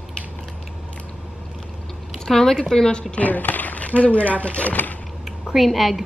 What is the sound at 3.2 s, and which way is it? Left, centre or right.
Speech, left.